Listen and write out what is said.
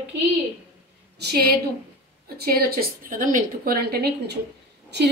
చేదు చేదు వచ్చేస్తుంది కదా మెంతికూర అంటేనే కొంచెం.